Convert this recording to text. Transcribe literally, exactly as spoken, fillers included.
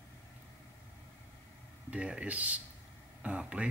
There is a place.